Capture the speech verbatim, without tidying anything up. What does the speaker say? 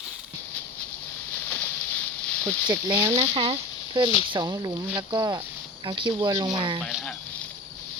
ขุดเสร็จแล้วนะคะ เพิ่มอีกสองหลุมแล้วก็เอาขี้วัวลงมา ไปนะฮะ